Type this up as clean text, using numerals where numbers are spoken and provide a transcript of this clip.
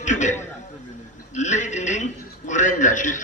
Tuɓe leydi ndin où règne la justice.